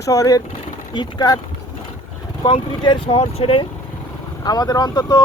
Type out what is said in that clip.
শহরের ইটকাঠ কংক্রিটের শহর ছেড়ে আমাদের অন্তত